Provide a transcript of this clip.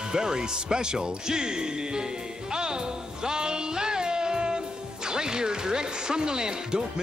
Very special Genie of the Lamp! Right here, direct from the lamp. Don't